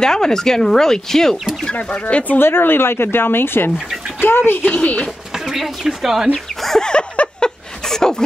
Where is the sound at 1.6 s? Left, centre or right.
Left.